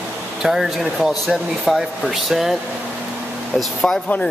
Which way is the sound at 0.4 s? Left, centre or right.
Centre.